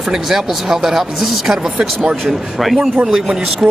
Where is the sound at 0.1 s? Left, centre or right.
Centre.